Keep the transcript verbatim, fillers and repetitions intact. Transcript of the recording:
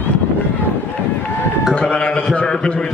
Coming out of the turn between.